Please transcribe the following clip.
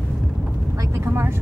Like the commercial.